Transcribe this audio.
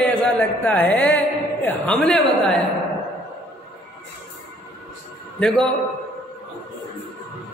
ऐसा लगता है कि हमने बताया। देखो।